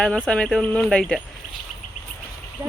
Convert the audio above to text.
സമയത്ത് ഒന്നും ഉണ്ടായില്ല.